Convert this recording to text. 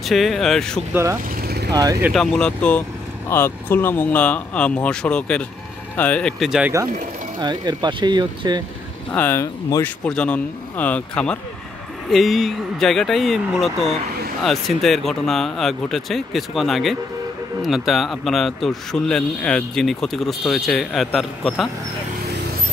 হচ্ছে শুকদারা। এটা মূলত খুলনা মোংলা মহাসড়কের একটি জায়গা। এর পাশেই হচ্ছে মহিষ প্রজনন খামার। এই জায়গাটাই মূলত ছিনতাইয়ের ঘটনা ঘটেছে কিছুক্ষণ আগে। তা আপনারা তো শুনলেন যিনি ক্ষতিগ্রস্ত হয়েছে তার কথা।